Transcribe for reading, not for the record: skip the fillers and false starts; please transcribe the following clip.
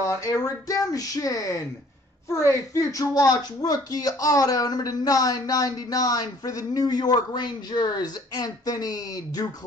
A redemption for a Future Watch rookie auto, number to 999 for the New York Rangers, Anthony Duclair.